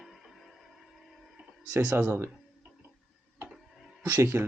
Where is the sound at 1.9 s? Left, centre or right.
Right.